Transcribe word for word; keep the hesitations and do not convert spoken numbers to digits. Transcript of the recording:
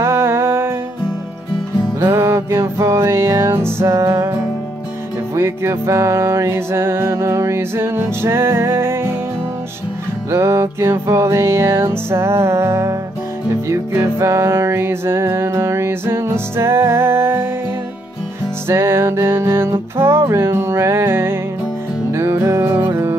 Looking for the answer. If we could find a reason, a reason to change. Looking for the answer. If you could find a reason, a reason to stay. Standing in the pouring rain. Do do do.